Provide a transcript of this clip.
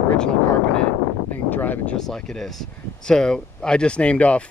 Original carpet in it and drive it just like it is. So I just named off.